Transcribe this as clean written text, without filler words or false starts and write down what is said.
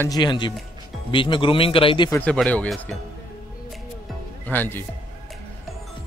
हाँ जी हाँ जी, बीच में ग्रूमिंग कराई थी, फिर से बड़े हो गए इसके। हाँ जी।